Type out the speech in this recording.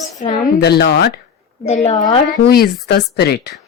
From the Lord, the Lord, who is the Spirit.